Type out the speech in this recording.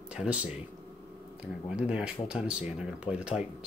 Tennessee. They're going to go into Nashville, Tennessee, and they're going to play the Titans.